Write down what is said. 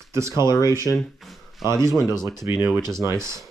discoloration. These windows look to be new, which is nice.